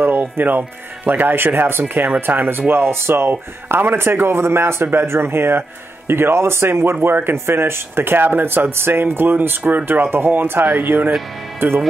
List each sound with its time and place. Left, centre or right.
0.0 s speech: right
2.7 s speech: right
7.2 s speech: right
9.6 s speech: right
9.8 s speech: right
11.6 s speech: right